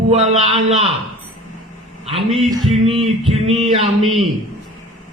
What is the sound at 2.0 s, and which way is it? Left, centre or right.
Speech, centre.